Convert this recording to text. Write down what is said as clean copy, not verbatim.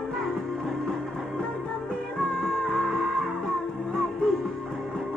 Bergembira sekali lagi.